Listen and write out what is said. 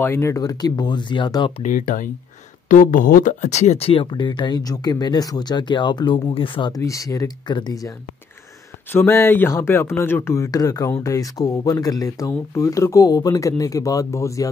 पाई network की बहुत ज़्यादा अपडेट आई, तो बहुत अच्छी अच्छी अपडेट आई जो कि मैंने सोचा कि आप लोगों के साथ भी शेयर कर दी जाए। सो मैं यहाँ पे अपना जो ट्विटर अकाउंट है इसको ओपन कर लेता हूँ। ट्विटर को ओपन करने के बाद बहुत ज़्यादा।